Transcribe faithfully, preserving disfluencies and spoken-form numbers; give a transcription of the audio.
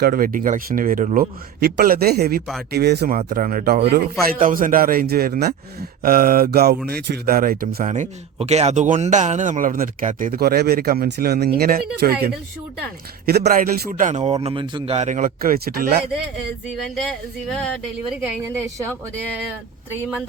അവിടെ വെഡിങ് കളക്ഷന് വരുള്ളൂ. ഇപ്പോൾ ഉള്ളത് heavy party wears മാത്രമാണ് കേട്ടോ. ഒരു ഫൈവ് തൗസൻഡ് ആ റേഞ്ച് വരുന്ന ഗൗണ്, ചുരിദാർ ഐറ്റംസ് ആണ്. ഓക്കെ, അതുകൊണ്ടാണ് നമ്മൾ അവിടെ നിന്ന് എടുക്കാത്തത്. ഇത് കുറെ പേര് കമന്റ്സിൽ വന്ന് ഇങ്ങനെ ചോദിക്കുന്നു. ബ്രൈഡൽ ഷൂട്ടാണ്. ഇത് ബ്രൈഡൽ ഷൂട്ടാണ്, ഓർണമെന്റ്സും കാര്യങ്ങളൊക്കെ വെച്ചിട്ടുള്ള. അതായത് സിവന്റെ സിവ ഡെലിവറി കഴിഞ്ഞതിന് ശേഷം ഒരു ത്രീ മന്ത്.